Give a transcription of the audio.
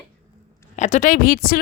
এতটাই ভিড় ছিল।